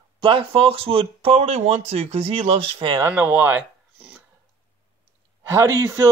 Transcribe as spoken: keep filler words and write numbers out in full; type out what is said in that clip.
Black Fox would probably want to because he loves Japan. I don't know why. How do you feel?